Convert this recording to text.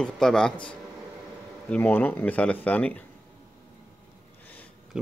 الطابعات ال mono، المثال الثاني.